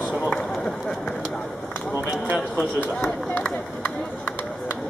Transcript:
Je m'emmène 4 Jeux.